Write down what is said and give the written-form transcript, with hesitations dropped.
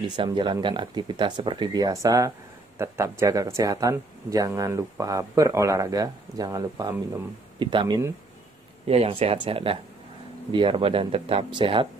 Bisa menjalankan aktivitas seperti biasa. Tetap jaga kesehatan, jangan lupa berolahraga, jangan lupa minum vitamin, ya yang sehat-sehat dah, biar badan tetap sehat.